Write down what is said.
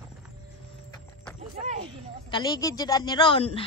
Kaligid jud ani ron.